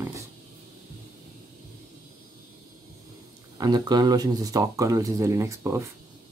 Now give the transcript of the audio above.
Nice. And the kernel version is the stock kernel, which is the Linux perf.